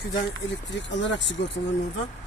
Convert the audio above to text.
Aküden elektrik alarak sigortaların oradan.